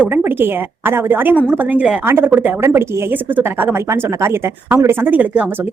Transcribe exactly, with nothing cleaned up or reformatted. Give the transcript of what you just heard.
உடன்படிக்கையை, அதாவது ஆதியாகமம் மூணு பதினஞ்சுல ஆண்டவர் கொடுத்த உடன்படிக்கையை, இயேசு கிறிஸ்து தனக்காக மரிப்பான்னு சொன்ன காரியத்தை அவங்களுடைய சந்ததிகளுக்கு அவங்க சொல்லி.